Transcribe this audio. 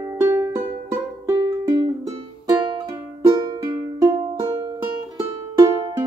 (no speech)